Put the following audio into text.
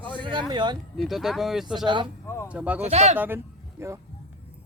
Sila mo yun? Dito tayo pumisto sa ano, sa bagong spot namin. Yo.